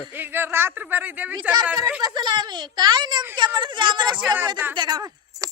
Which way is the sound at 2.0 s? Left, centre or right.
Right.